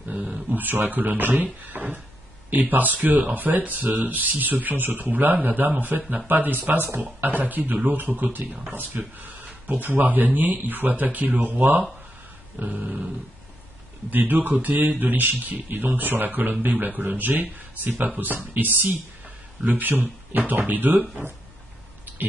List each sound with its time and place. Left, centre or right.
0.1 s speech: right
12.8 s dog: centre
14.1 s speech: right